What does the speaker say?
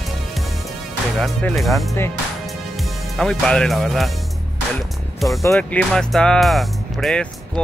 Elegante, elegante. Está muy padre, la verdad. Sobre todo el clima está fresco.